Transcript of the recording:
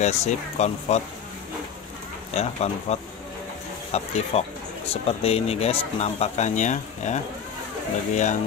Progresif Comfort ya, Comfort Optifox. Seperti ini guys penampakannya ya. Bagi yang